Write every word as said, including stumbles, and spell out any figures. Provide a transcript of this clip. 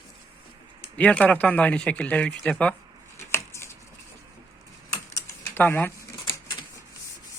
Diğer taraftan da aynı şekilde üç defa. Tamam.